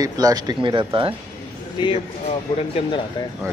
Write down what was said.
Plastic में रहता है। ये वुडन के अंदर आता है।